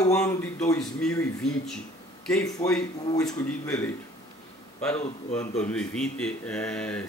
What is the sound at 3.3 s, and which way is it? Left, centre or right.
Speech, centre.